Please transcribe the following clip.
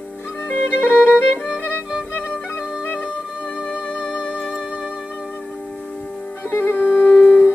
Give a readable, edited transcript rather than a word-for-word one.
(no speech)